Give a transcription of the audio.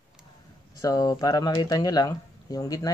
So, para makita nyo lang, yung gitna.